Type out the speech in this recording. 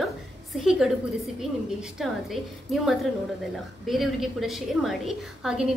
ಸಿಹಿ ಕಡುಬು ರೆಸಿಪಿ ನಿಮಗೆ ಇಷ್ಟ ಆದರೆ ನೀವು ಮಾತ್ರ ನೋಡೋದಲ್ಲ, ಬೇರೆಯವರಿಗೆ ಕೂಡ ಶೇರ್ ಮಾಡಿ. ಹಾಗೆಯೇ.